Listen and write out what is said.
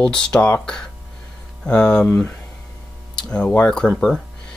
Old stock wire crimper.